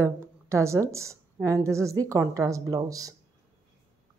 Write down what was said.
Tassels, and this is the contrast blouse.